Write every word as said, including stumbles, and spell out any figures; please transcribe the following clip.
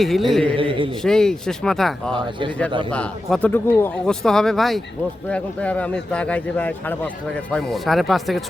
হিলি, সেই শেষ মাথা। কতটুকু অবস্থা হবে ভাই? গোস্ত এখন তো আর আমি তাকাইছি ভাই সাড়ে পাঁচ থেকে ছয় মণ। সাড়ে পাঁচ থেকে।